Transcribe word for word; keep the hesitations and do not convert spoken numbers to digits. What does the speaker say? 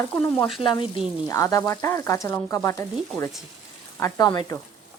আর কোনো মশলা আমি দিইনি, আদা বাটা আর কাঁচা লঙ্কা বাটা দিয়েই করেছি, আর টমেটো।